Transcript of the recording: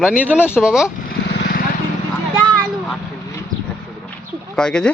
নিয়ে চলে এসছো বাবা? কয় কেজি?